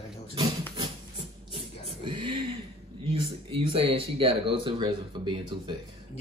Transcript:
You saying she gotta go to prison for being too thick?